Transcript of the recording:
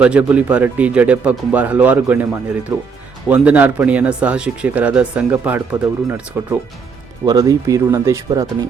ಬಜಬುಲಿ ಪರಟ್ಟಿ, ಜಡೆಪ್ಪ ಕುಂಬಾರ್ ಹಲವಾರು ಗಣ್ಯಮಾನ್ಯರಿದ್ದರು. ವಂದನಾರ್ಪಣೆಯನ್ನು ಸಹ ಶಿಕ್ಷಕರಾದ ಸಂಗಪ್ಪ ಹಡಪದವರು ನಡೆಸಿಕೊಟ್ರು. ವರದಿ ಪೀರು ನಂದೇಶ್ವರ ಅಥಣಿ.